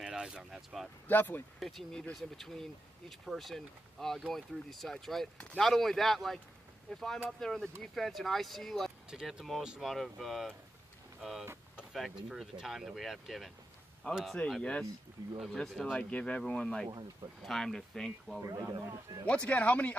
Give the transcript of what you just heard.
Had eyes on that spot. Definitely. 15 meters in between each person going through these sites, right? Not only that, like if I'm up there in the defense and I see like... To get the most amount of effect for the time that we have given. I would say yes, just to like give everyone like time to think while we're down there. Once again, how many